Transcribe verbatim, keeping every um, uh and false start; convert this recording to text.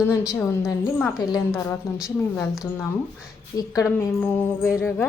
నుంచే ఉందండి. మా పెళ్ళైన తర్వాత నుంచి మేము వెళ్తున్నాము. ఇక్కడ మేము వేరేగా.